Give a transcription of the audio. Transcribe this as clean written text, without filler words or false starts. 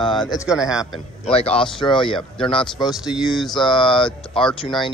It's going to happen. Like Australia, they're not supposed to use R290.